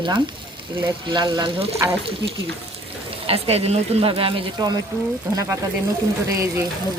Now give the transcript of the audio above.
দিলাম, এগুলো একটু লাল লাল হোক। আর আজকে কি কি, আজকে এই যে নতুনভাবে আমি যে টমেটো ধনে পাতা দিয়ে নতুন করে এই যে মুরগি।